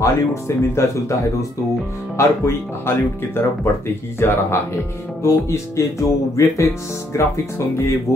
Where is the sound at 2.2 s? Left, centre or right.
Left.